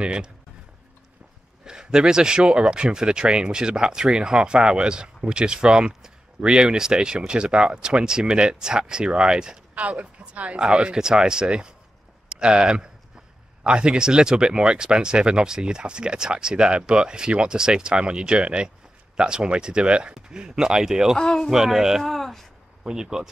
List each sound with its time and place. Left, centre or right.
0.0 s speech: centre
1.6 s speech: centre
9.8 s speech: right; by 21.2 s centre
21.2 s speech: centre
21.5 s speech: centre
22.0 s speech: centre
22.8 s speech: centre